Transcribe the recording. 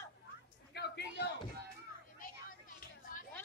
Go, Kendall!